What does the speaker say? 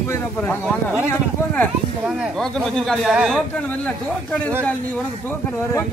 Token வச்சிருக்காரு. Token வரல, token இருக்காது. நீ உனக்கு டோக்கன் வரும்.